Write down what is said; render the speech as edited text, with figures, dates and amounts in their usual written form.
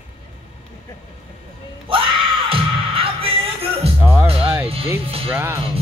Wow, I feel good. All right, James Brown.